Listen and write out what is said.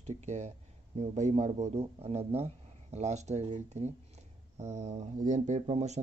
ಎಷ್ಟಕ್ಕೆ ನೀವು ಬೈ ಮಾಡ್ಬೋದು ಅನ್ನೋದನ್ನ ಲಾಸ್ಟಲ್ಲಿ ಹೇಳ್ತೀನಿ. ಇದೇನು ಪೇಡ್ ಪ್ರಮೋಷನ್.